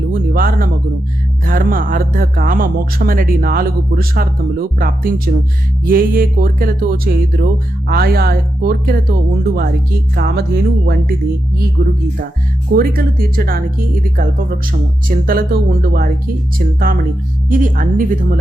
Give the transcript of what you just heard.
నివారణమగును. ధర్మ, అర్థ, కామ, మోక్షమనడి నాలుగు పురుషార్థములు ప్రాప్తించును. ఏ ఏ కోర్కెలతో చేయుదురో ఆయా కోర్కెలతో ఉండు వారికి కామధేనువు వంటిది ఈ గురుగీత. కోరికలు తీర్చడానికి ఇది కల్పవృక్షము. చింతలతో ఉండు వారికి చింతామణి. ఇది అన్ని విధముల.